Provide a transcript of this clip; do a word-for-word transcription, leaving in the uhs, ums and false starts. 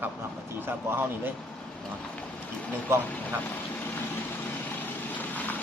ครับเนาะกะทิซากอเฮานี่เลยเนาะอีกหนึ่งกล่องนะครับ